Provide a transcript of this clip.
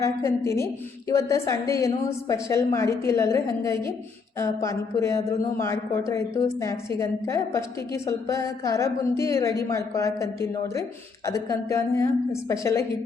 ಮಾಡಾಕಂತೀನಿ. ಇವತ್ತು ಸಂಡೇ ಏನೂ ಸ್ಪೆಷಲ್ ಮಾಡಿದ್ದಿಲ್ಲಲ್ರಿ, ಹಾಗಾಗಿ ಪಾನಿಪುರಿ ಆದ್ರೂ ಮಾಡಿಕೊಟ್ರೆ ಆಯಿತು ಸ್ನ್ಯಾಕ್ಸಿಗಂತ. ಫಸ್ಟಿಗೆ ಸ್ವಲ್ಪ ಖಾರ ಬುಂದಿ ರೆಡಿ ಮಾಡ್ಕೊಳಕಂತೀನಿ ನೋಡಿರಿ. ಅದಕ್ಕಂತಾನೆ ಸ್ಪೆಷಲಾಗಿ ಹಿಟ್ಟು.